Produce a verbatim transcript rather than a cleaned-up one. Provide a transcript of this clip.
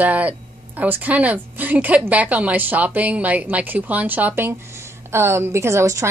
That I was kind of cutting back on my shopping, my, my coupon shopping, um, because I was trying.